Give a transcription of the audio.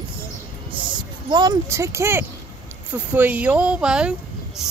One ticket for €3.